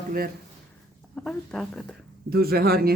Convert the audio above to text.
Отак от. Дуже гарні.